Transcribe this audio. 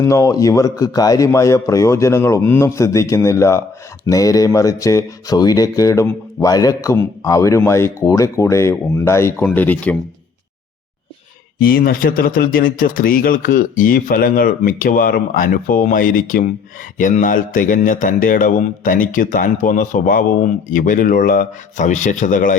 നിന്നോ ഇവർക്ക് കാര്യമായ പ്രയോജനങ്ങളൊന്നും സിദ്ധിക്കുന്നില്ല. നേരെ മറിച്ച് സ്വൈര്യക്കേടും വഴക്കും അവരുമായി കൂടെ കൂടെ ഉണ്ടായിക്കൊണ്ടിരിക്കും. ഈ നക്ഷത്രത്തിൽ ജനിച്ച സ്ത്രീകൾക്ക് ഈ ഫലങ്ങൾ മിക്കവാറും അനുഭവമായിരിക്കും. എന്നാൽ തികഞ്ഞ തന്റെ ഇടവും തനിക്ക് താൻ പോന്ന സ്വഭാവവും ഇവരിലുള്ള സവിശേഷതകളായി.